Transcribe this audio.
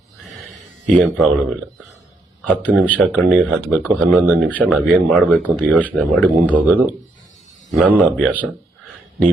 ಈಗೇನು ಪ್ರಾಬ್ಲಮ್ ಇಲ್ಲ. 10 ನಿಮಿಷ ಕಣ್ಣೀರು ಹಾಕಬೇಕು, 11 ನಿಮಿಷ ನಾವೇನು ಮಾಡಬೇಕು ಅಂತ ಯೋಚನೆ ಮಾಡಿ ಮುಂದೆ ಹೋಗೋದು ನನ್ನ ಅಭ್ಯಾಸ.